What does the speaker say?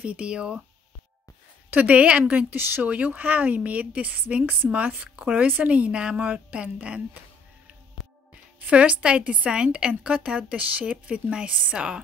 Video. Today I'm going to show you how I made this Sphinx Moth Cloisonne enamel pendant. First I designed and cut out the shape with my saw.